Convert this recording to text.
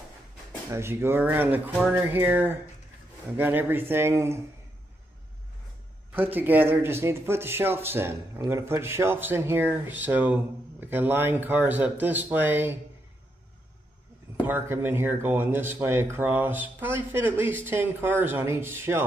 As you go around the corner here, I've got everything put together. Just need to put the shelves in. I'm going to put shelves in here so we can line cars up this way and park them in here going this way across. Probably fit at least 10 cars on each shelf.